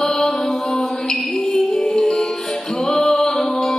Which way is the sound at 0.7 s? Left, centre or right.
Centre.